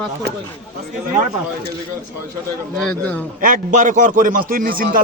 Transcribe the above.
একবারে কর করে মাছ তুই নিচিন্তা।